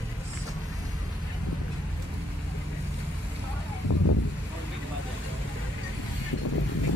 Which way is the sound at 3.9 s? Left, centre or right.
Left.